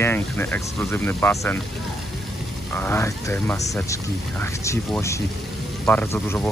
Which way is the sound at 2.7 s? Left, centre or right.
Centre.